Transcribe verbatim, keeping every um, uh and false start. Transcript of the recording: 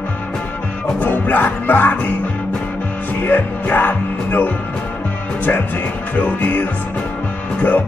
A poor black Marty, she ain't got no tempting clothes.